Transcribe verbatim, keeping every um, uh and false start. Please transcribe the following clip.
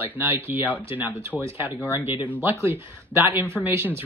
Like Nike out didn't have the toys category ungated, and luckily that information's